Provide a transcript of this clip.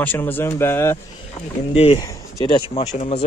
Maşınımızın və indi gedək maşınımızın.